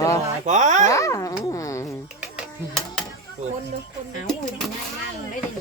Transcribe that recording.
พอ คนดูคน เอาง่ายมากเลย